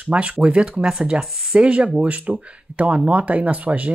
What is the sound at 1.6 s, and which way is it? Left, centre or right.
Speech, right.